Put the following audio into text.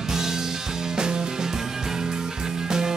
(no speech)